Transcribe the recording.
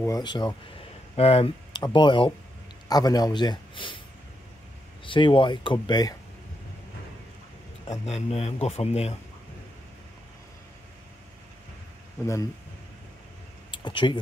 Work. So I bought it up, have a nosy, see what it could be, and then go from there. And then I treat the